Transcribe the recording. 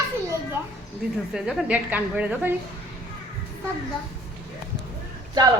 દીધું છે, જો તો ડેટ કાન ભરે જો તો ઈ. ચાલો.